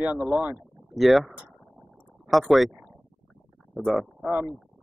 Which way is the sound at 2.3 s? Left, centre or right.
Centre.